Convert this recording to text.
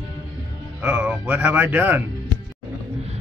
Uh-oh, what have I done?